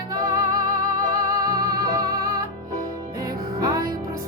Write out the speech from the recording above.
Нехай.